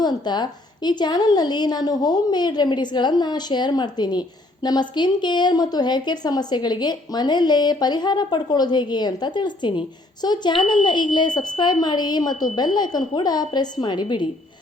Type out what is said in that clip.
ಅಂತ. ಈ ಚಾನಲ್ನಲ್ಲಿ ನಾನು ಹೋಮ್ ಮೇಡ್ ರೆಮಿಡೀಸ್ಗಳನ್ನು ಶೇರ್ ಮಾಡ್ತೀನಿ. ನಮ್ಮ ಸ್ಕಿನ್ ಕೇರ್ ಮತ್ತು ಹೇರ್ ಕೇರ್ ಸಮಸ್ಯೆಗಳಿಗೆ ಮನೆಯಲ್ಲೇ ಪರಿಹಾರ ಪಡ್ಕೊಳ್ಳೋದು ಹೇಗೆ ಅಂತ ತಿಳಿಸ್ತೀನಿ. ಸೊ ಚಾನಲ್ನ ಈಗಲೇ ಸಬ್ಸ್ಕ್ರೈಬ್ ಮಾಡಿ ಮತ್ತು ಬೆಲ್ ಐಕನ್ ಕೂಡ ಪ್ರೆಸ್ ಮಾಡಿ ಬಿಡಿ.